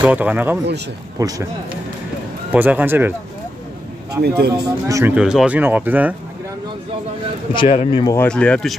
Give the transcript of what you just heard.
Zoti qanaqa buni? Polsha. Polsha. Bozor qancha berdi? 3400. 3400. Ozgina qolibdi-da. 3,5 ming baho aytilyapti.